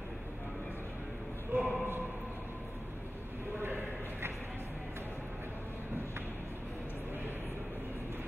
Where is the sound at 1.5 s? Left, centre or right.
Right.